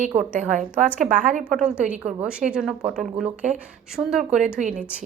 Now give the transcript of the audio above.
করতে হয়। তো আজকে বাহারি পটল তৈরি করব, সেই জন্য পটলগুলোকে সুন্দর করে ধুয়ে নিচ্ছি।